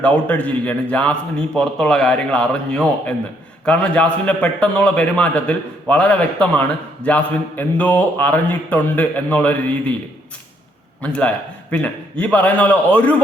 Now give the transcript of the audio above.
Doubt അടിച്ചിരിക്കുകയാണ്, Jasmine ഈ പുറത്തുള്ള കാര്യങ്ങൾ അറിഞ്ഞോ എന്ന്. കാരണം ജാസ്മിന്റെ പെട്ടെന്നുള്ള പെരുമാറ്റത്തിൽ വളരെ വ്യക്തമാണ് ജാസ്മിൻ എന്തോ അറിഞ്ഞിട്ടുണ്ട് എന്നുള്ളൊരു രീതിയിൽ. മനസ്സിലായ? പിന്നെ ഈ പറയുന്ന പോലെ.